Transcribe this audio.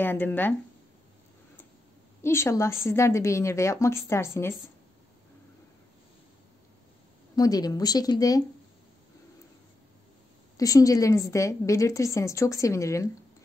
Beğendim ben. İnşallah sizler de beğenir ve yapmak istersiniz. Modelim bu şekilde. Düşüncelerinizi de belirtirseniz çok sevinirim.